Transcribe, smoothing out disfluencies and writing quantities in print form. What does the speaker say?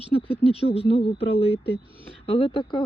Квітничок знову пролити. Але така.